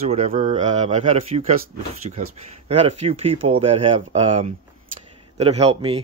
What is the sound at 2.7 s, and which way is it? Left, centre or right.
Speech, right.